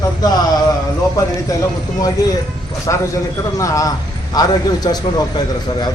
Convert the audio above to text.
ಅಂತ ಲೋಪ ನಡೀತಾ ಇಲ್ಲ. ಉತ್ತಮವಾಗಿ ಸಾರ್ವಜನಿಕರನ್ನ ಆರೋಗ್ಯ ವಿಚಾರಿಸ್ಕೊಂಡು ಹೋಗ್ತಾ ಇದ್ದಾರೆ ಸರ್.